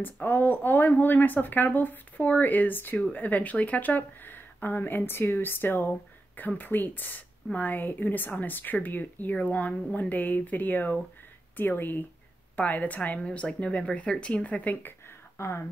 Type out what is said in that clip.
All I'm holding myself accountable for is to eventually catch up, and to still complete my Unus Annus tribute year-long one-day video dealie by the time it was like November 13th, I think.